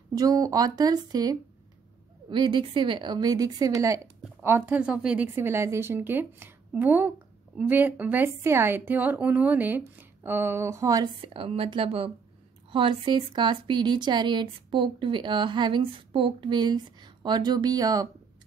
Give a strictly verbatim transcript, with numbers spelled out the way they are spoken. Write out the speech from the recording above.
जो ऑथर्स थे वैदिक से वैदिक civili authors of Vedic civilization के, वो वे वेस्ट से आए थे और उन्होंने हॉर्स मतलब हॉर्सेस का, speedy chariot, spoked having spoked wheels और जो भी।